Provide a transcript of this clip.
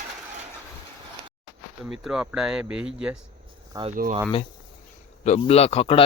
તો મિત્રો, આપણે અહીંયા બેસી ગયા છે. આ જો આમે ડબલા ખકડા.